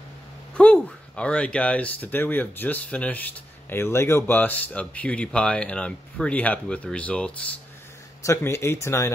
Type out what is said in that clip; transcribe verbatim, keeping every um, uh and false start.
Whew! Alright guys, today we have just finished a Lego bust of PewDiePie, and I'm pretty happy with the results. It took me eight to nine